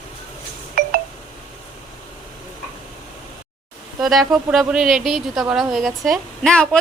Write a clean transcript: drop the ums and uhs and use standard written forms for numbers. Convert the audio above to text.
তো দেখো পুরোপুরি রেডি, জুতা পরা হয়ে গেছে। না।